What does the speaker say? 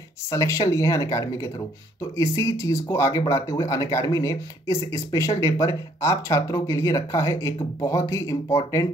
Selection लिए हैं Unacademy के थ्रू। तो इसी चीज़ को आगे बढ़ाते हुए अनअकैडमी ने इस स्पेशल डे पर आप छात्रों के लिए रखा है एक बहुत ही इंपॉर्टेंट।